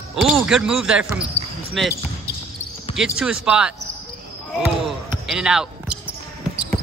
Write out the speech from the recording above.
Ooh, good move there from Smith. Gets to his spot. Ooh, in and out.